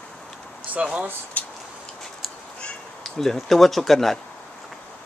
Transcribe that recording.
What's up, Holmes? Este es su canal.